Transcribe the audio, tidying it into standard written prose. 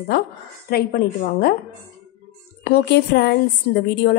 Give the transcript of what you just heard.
தான் ட்ரை பண்ணிட்டு வாங்க. ஓகே ஃப்ரெண்ட்ஸ், இந்த வீடியோவில்.